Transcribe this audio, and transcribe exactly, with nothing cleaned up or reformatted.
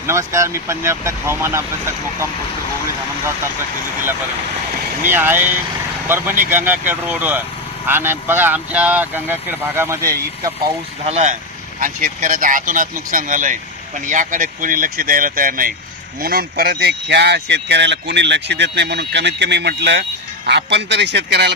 नमस्कार, मी पंजाब तक हवामान अभ्यासक, मुक्काम पोस्ट गोगळी, धामणगाव, तालुका सेलू, जिल्हा परभणी. मी आहे परभणी गंगाखेड रोडवर आणि बघा, आमच्या गंगाखेड भागामध्ये इतका पाऊस झाला आहे आणि शेतकऱ्याचं आतोनात नुकसान झालं आहे, पण याकडे कोणी लक्ष द्यायला तयार नाही. म्हणून परत एक ह्या शेतकऱ्याला कोणी लक्ष देत नाही, म्हणून कमीत कमी म्हटलं आपण तरी शेतकऱ्याला.